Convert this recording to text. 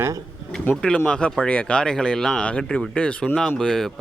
முற்றிலுமாக பழைய காரைகளை எல்லாம் அகற்றிவிட்டு சுண்ணாம்பு.